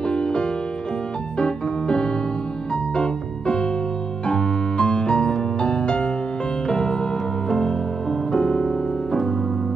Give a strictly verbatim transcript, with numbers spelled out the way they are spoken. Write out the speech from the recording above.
(no speech)